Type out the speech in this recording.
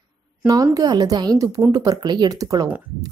4 அல்லது 5 பூண்டு பற்களை எடுத்துக்கொள்ளவும்.